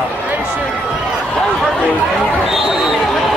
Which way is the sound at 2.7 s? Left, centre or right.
Centre.